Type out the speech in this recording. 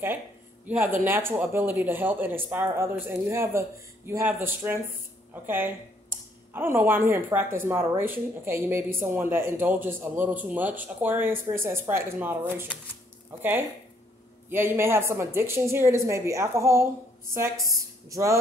Okay? You have the natural ability to help and inspire others, and you have the strength, okay? I don't know why I'm here in practice moderation. Okay, you may be someone that indulges a little too much. Aquarius, Spirit says practice moderation. Okay? Yeah, you may have some addictions here. This may be alcohol, sex, drugs.